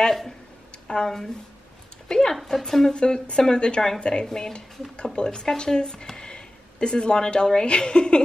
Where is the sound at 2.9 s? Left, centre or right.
Left.